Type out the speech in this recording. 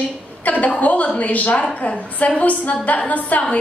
Когда холодно и жарко, сорвусь на самый.